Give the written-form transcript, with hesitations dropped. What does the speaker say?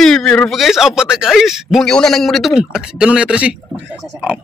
Meron pa guys, apat na guys. Bung, iuna nang mo dito, Bung. At ganun na yung Tracy.